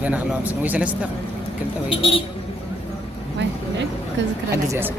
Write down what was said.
ገና ከለዋ ምስለኒ ወይ ሰለስተ ክልተ ወይ ወይ ክዝክረና። ሓግዝያ እስኪ።